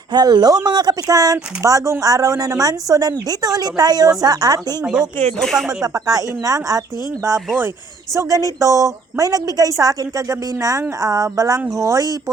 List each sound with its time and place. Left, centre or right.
0.1 s a woman's voice: right
4.8 s speech: centre
5.4 s speech: centre
5.8 s speech: right
8.1 s a woman's voice: right